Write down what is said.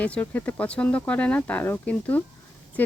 এঁচোড় খেতে পছন্দ করে না তারাও কিন্তু।